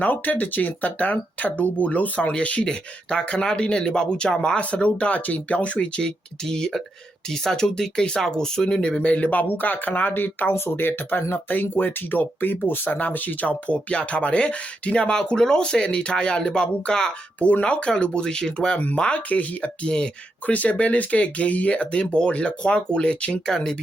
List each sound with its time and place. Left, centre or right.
0.0 s speech: left; by 4.6 s centre
4.7 s speech: left
6.0 s speech: centre
17.4 s speech: left
23.5 s speech: centre